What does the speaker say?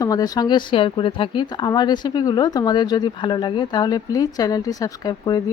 তোমাদের সঙ্গে শেয়ার করে থাকি। তো আমার রেসিপিগুলো তোমাদের যদি ভালো লাগে তাহলে প্লিজ চ্যানেলটি সাবস্ক্রাইব করে দিও।